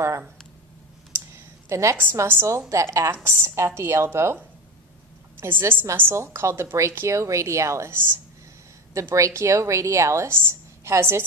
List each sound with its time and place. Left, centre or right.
1.3 s computer keyboard: right
2.2 s a woman's voice: right
5.4 s a woman's voice: right